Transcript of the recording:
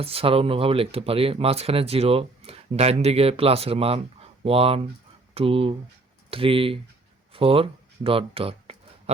ছাড়া অন্যভাবে লিখতে পারি। মাঝখানে 0, ডাইন দিকে প্লাসের মান 1 2 3 4 ডট ডট।